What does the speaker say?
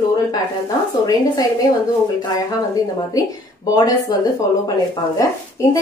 Floral pattern தான். So ரெண்டு சைடுமே வந்து உங்களுக்கு அழகா வந்து இந்த மாதிரி பார்டர்ஸ் வந்து ஃபாலோ பண்ணிருப்பாங்க. இந்த